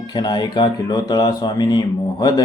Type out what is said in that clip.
मुख्य नायिका किलोतळा स्वामिनी मोहद.